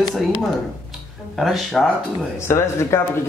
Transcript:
Isso aí, mano. Cara chato, velho. Você vai explicar por que